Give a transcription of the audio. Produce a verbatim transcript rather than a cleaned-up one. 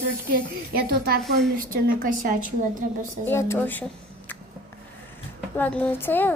Трошки я тут так повністю накосячила, треба все заново. Я Теж. Ладно, це я.